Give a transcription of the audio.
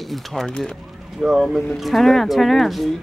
You Target. Yo, I'm in the new Lego movie. Turn around, turn around.